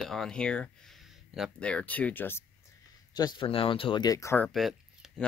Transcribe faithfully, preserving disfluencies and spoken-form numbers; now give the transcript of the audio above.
On here and up there too, just just for now until I get carpet. And